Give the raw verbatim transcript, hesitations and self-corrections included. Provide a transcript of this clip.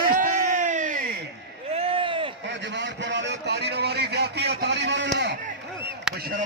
ओ जवानपुर वाले ताड़ी ना मारी, जाती है ताड़ी मारो जरा। मुशर्रफ।